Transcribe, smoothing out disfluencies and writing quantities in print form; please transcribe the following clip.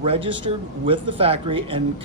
Registered with the factory and